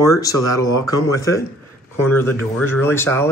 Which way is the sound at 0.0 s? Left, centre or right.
Centre.